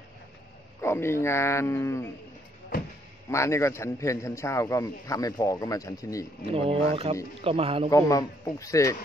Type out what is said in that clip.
ก็มีงาน มานี่ก็ฉันเพลฉันเช้าก็พระไม่พอก็มาฉันที่นี่นิมนต์มา ครับ ที่นี่ ก็มาหาหลวง ก็ ปู่ มาปลุกเสก